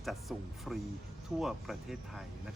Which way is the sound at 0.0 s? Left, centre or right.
Centre.